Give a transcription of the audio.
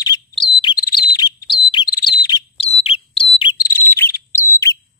(no speech)